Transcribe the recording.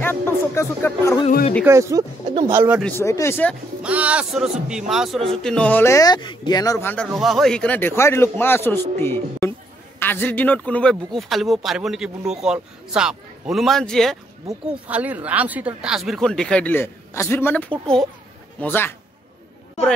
একদম চটকা চটকা পাৰ হৈ হৈ দেখুৱাই আছো, একদম ভাল ভাল দৃশ্য। এইটো হৈছে মা সৰস্বতী। মা সৰস্বতী নহ'লে জ্ঞানৰ ভাণ্ডাৰ নোহোৱা হয়, সেইকাৰণে দেখুৱাই দিলো মা সৰস্বতী। আজিৰ দিনত কোনোবাই বুকু ফালিব পাৰিব নেকি বন্ধুসকল? চাওক, হনুমানজীয়ে বুকু ফালি ৰাম সীতাৰ তাজবীৰখন দেখাই দিলে। তাজবীৰ মানে ফটো, মজা।